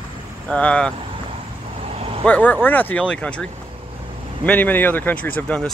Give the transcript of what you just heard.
We're not the only country. Many, many other countries have done this.